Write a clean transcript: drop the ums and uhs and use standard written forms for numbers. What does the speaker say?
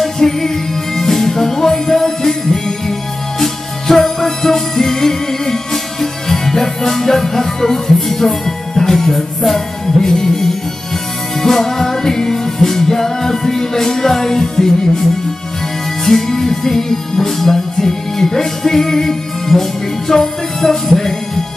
始，時辰為他轉移，將不終止，一分一刻都始終帶着心意。掛念時也是美麗時，似是沒文字的詩，無形中的心情。